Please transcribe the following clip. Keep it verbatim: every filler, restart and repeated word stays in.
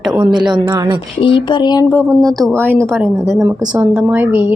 ഒന്നിലൊന്നാണ്. ഈ പറയാൻ പോകുന്ന ദുആ എന്ന് പറയുന്നത് നമുക്ക് സ്വന്തമായി വീട്.